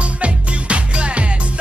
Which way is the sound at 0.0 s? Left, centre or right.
Right.